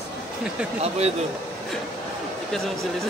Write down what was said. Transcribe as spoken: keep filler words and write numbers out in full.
Apa itu? Ikan sama.